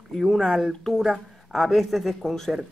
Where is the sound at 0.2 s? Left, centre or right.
Centre.